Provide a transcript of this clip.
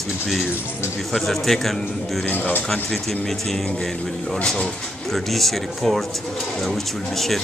Will be further taken during our country team meeting, and will also produce a report which will be shared.